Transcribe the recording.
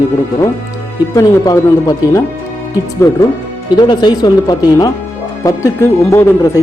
கொடுக்குறோம். இப்போ நீங்கள் பார்க்குறது வந்து பார்த்தீங்கன்னா கிட்ஸ் பெட்ரூம். இதோட சைஸ் வந்து பார்த்தீங்கன்னா 10க்கு 9ன்ற சைஸ்.